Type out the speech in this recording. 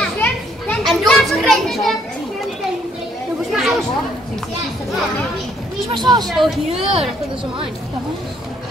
And don't scream. Where's my sauce? Where's my sauce? Oh, here. I thought those were mine.